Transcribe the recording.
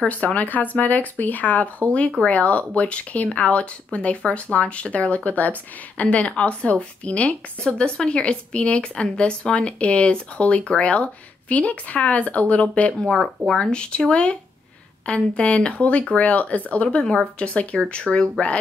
Persona Cosmetics, we have Holy Grail, which came out when they first launched their liquid lips, and then also Phoenix. So this one here is Phoenix, and this one is Holy Grail. Phoenix has a little bit more orange to it, and then Holy Grail is a little bit more of just like your true red.